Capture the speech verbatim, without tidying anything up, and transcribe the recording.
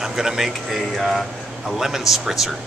I'm gonna make a, uh, a lemon spritzer.